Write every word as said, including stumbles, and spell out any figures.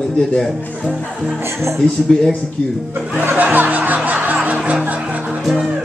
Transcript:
That did that. He should be executed.